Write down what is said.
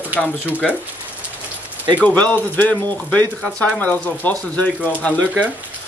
Te gaan bezoeken. Ik hoop wel dat het weer morgen beter gaat zijn, maar dat zal vast en zeker wel gaan lukken.